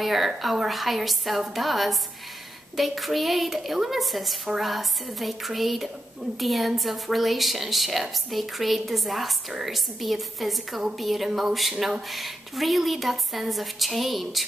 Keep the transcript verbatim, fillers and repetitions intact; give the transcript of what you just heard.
Our higher self does, they create illnesses for us, they create the ends of relationships, they create disasters, be it physical, be it emotional. Really that sense of change.